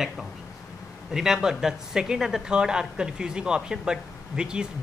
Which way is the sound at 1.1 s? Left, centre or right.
Centre.